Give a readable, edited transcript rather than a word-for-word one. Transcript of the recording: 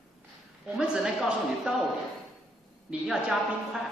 我们只能告诉你道理，你要加冰块。